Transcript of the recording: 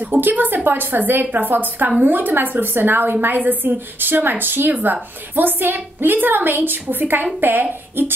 O que você pode fazer pra foto ficar muito mais profissional e mais, assim, chamativa? Você literalmente, tipo, ficar em pé e